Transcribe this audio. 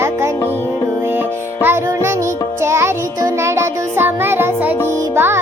ನೀಡುವೆ. ಅರುಣ ನಿಚ್ಚೆ ಅರಿತು ನಡೆದು ಸಮರಸದಿ.